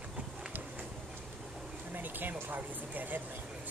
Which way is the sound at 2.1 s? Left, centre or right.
Right.